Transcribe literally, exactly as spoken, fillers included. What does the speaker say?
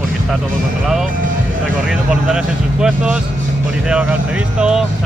Porque está todo controlado, recorrido, voluntarios en sus puestos, policía local previsto.